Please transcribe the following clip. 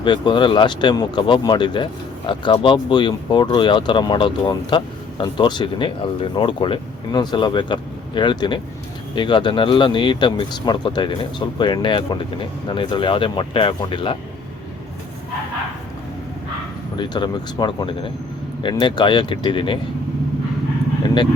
ಬೇಕು ಅಂದರೆ last time ಕಬಾಬ್ ಮಾಡಿದ್ದೆ. ಆ ಕಬಾಬ್ ಪೌಡ್ರು ಯಾವ ಥರ ಮಾಡೋದು ಅಂತ ನಾನು ತೋರಿಸಿದ್ದೀನಿ, ಅಲ್ಲಿ ನೋಡ್ಕೊಳ್ಳಿ. ಇನ್ನೊಂದು ಸಲ ಬೇಕಾದ್ರೆ ಹೇಳ್ತೀನಿ. ಈಗ ಅದನ್ನೆಲ್ಲ ನೀಟಾಗಿ ಮಿಕ್ಸ್ ಮಾಡ್ಕೊತಾ ಇದ್ದೀನಿ. ಸ್ವಲ್ಪ ಎಣ್ಣೆ ಹಾಕ್ಕೊಂಡಿದ್ದೀನಿ ನಾನು, ಇದರಲ್ಲಿ ಯಾವುದೇ ಮೊಟ್ಟೆ ಹಾಕ್ಕೊಂಡಿಲ್ಲ. ನೋಡಿ, ಈ ಥರ ಮಿಕ್ಸ್ ಮಾಡ್ಕೊಂಡಿದ್ದೀನಿ. ಎಣ್ಣೆ ಕಾಯೋಕ್ಕಿಟ್ಟಿದ್ದೀನಿ. ಎಣ್ಣೆ.